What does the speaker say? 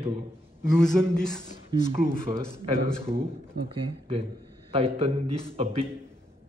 To loosen this screw first, Allen screw. Okay. Then tighten this a bit.